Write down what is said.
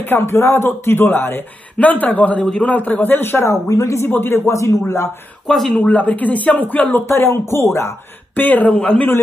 Campionato titolare. Un'altra cosa devo dire, un'altra cosa, El Shaarawy non gli si può dire quasi nulla, perché se siamo qui a lottare ancora per almeno le